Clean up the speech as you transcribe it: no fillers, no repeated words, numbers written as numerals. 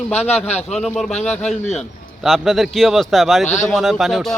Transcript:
ভাঙ্গাখা, 6 নম্বর ভাঙ্গাখা union. তা আপনাদের কি অবস্থা? বাড়িতে তো মনে হয় পানি উঠছে।